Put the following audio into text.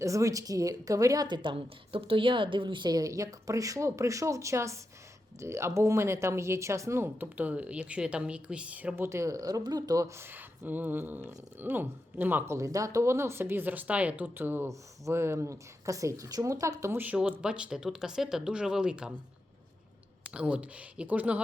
Звички ковиряти там. Тобто я дивлюся, як прийшов час, або у мене там є час, ну, тобто, якщо я там якісь роботи роблю, то ну, нема коли, да, то воно собі зростає тут в касеті. Чому так? Тому що, от, бачите, тут касета дуже велика. От. І кожного